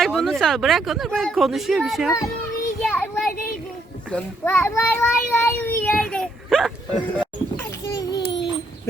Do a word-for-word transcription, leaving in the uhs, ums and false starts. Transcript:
Bunu sor. Bırak onu, bırak, konuşuyor bir şey yap. Sen.